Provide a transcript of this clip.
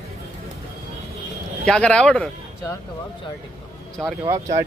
क्या करा है ऑर्डर? 4 कबाब 4 टिक्का। 4 कबाब 4।